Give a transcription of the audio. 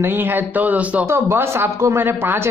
नहीं है तो दोस्तों तो बस आपको मैंने 5